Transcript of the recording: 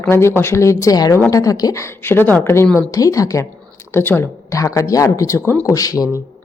ঢাকনা দিয়ে কষালে এর যে অ্যারোমাটা থাকে সেটা তরকারির মধ্যেই থাকে। তো চলো ঢাকা দিয়ে আরও কিছুক্ষণ কষিয়ে নিই।